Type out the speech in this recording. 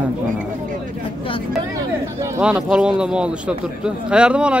Mana. Mana polvonlar molni ushlab turibdi. Qayerda mol?